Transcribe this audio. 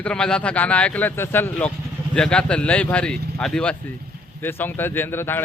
मित्र, माझा आता गाणं ऐकलं तसं लोक जगात लय भारी आदिवासी ते सॉन्ग तर जयेंद्र धांगडे.